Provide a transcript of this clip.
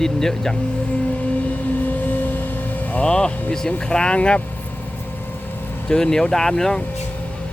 ดินเยอะจัง อ๋อ มีเสียงครางครับ เจอเหนียวดานพี่น้อง